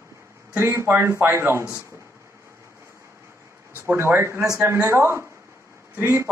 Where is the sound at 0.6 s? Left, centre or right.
Right.